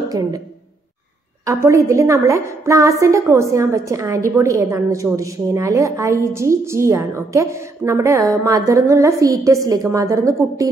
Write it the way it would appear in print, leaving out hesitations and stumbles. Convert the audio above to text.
ഒക്കെ ഉണ്ട്. അപ്പോൾ ഇതിൽ നമ്മളെ പ്ലാസന്റ ക്രോസ് ചെയ്യാൻ പറ്റിയ ആൻറ്റിബോഡി ഏതാണെന്ന് ചോദിച്ചു കഴിഞ്ഞാൽ IgG ആണ്. ഓക്കെ, നമ്മുടെ മദറിന്നുള്ള ഫീറ്റസിലേക്ക്, മദറിന്ന് കുട്ടിയിലേക്ക്.